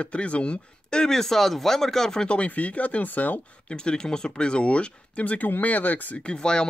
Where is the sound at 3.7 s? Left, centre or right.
Centre; by 6.2 s left.